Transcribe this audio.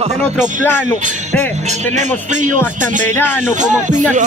En otro plano, tenemos frío hasta en verano, como Phineas.